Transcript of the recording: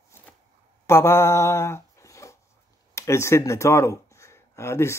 Baba! It said in the title. This